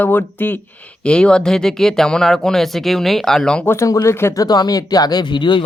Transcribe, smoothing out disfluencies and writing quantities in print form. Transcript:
পরবর্তী এই অধ্যায় থেকে তেমন আর কোনো এসএকিউ নেই। আর লং কোশ্চেনগুলির ক্ষেত্রে তো আমি একটি আগে ভিডিওই।